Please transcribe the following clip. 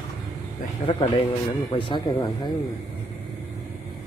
Đây, nó rất là đen luôn, để mình quay sát cho các bạn thấy luôn.